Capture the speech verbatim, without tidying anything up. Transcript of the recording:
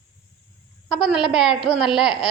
അപ്പം നല്ല ബാറ്റർ നല്ല.